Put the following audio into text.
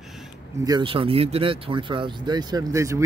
You can get us on the internet 24 hours a day, 7 days a week.